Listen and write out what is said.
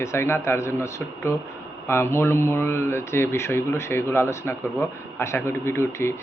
চাই না, তার জন্য ছোট্ট মূল মূল যে বিষয়গুলো সেগুলো আলোচনা করব। আশা করি ভিডিওটি।